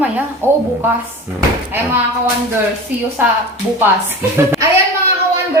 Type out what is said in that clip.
Maya. Oo, bukas. Ayan mga ka-wonder, see you sa bukas. Ayan mga ka-wonder.